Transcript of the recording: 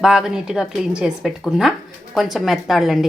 బాగా నీట్గా క్లీన్ చేసి పెట్టుకున్న కొంచెం మెత్తాళ్ళండి.